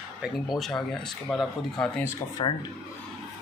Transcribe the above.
Packing pouch आ गया। इसके बाद आपको दिखाते हैं इसका फ्रंट।